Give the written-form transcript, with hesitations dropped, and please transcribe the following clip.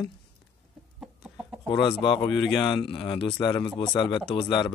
Xo'roz boqib yurgan do'stlarimiz bo'lsa, albatta o'zlari.